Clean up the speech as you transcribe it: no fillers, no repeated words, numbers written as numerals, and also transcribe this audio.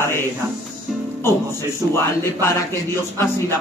Pareja homosexuales para que Dios así la